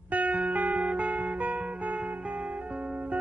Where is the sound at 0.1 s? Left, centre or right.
Right.